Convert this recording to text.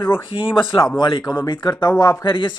रहीम। अस्सलाम वालेकुम। उम्मीद करता हूँ आप खैरियत।